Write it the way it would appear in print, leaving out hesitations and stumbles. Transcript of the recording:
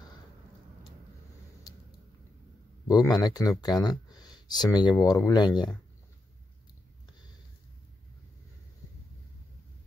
Bu mana knopkani simiga borib ulangan.